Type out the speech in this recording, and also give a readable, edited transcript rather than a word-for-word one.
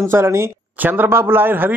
ఉంచాలని చంద్రబాబు లాయర్ హరీష్.